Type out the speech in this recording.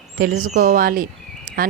తెలుసుకోవాలి.